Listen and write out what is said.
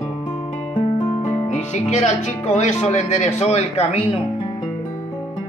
Ni siquiera al chico eso le enderezó el camino.